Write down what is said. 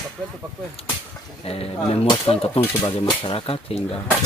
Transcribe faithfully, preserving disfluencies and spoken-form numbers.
eh, memuaskan katong sebagai masyarakat sehingga.